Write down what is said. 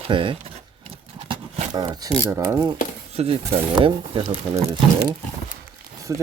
네. 친절한 수집가님께서 보내주신.